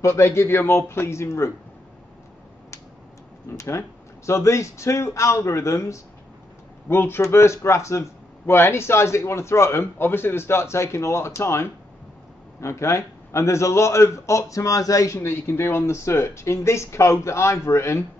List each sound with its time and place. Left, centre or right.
0.0 s a man's voice: left
3.5 s a man's voice: left
6.9 s a man's voice: left